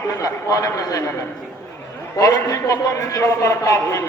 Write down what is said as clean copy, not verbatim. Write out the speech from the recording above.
না, করেন ঠিক মতো, ইনশাআল্লাহ তারা কাজ হয়ে।